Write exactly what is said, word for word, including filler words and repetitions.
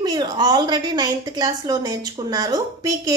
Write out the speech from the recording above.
మీరు already ninth క్లాస్లో నేర్చుకున్నారు. పీకే.